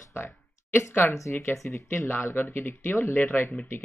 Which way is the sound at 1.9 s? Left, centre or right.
Left.